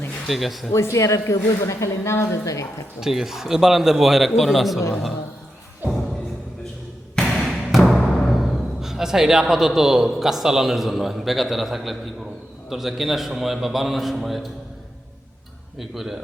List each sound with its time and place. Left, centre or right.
0.3 s a man's voice: centre
0.7 s a woman's voice: left
3.0 s a man's voice: centre
7.2 s basketball bounce: centre
7.9 s music: centre
8.3 s a man's voice: centre
15.8 s a man's voice: centre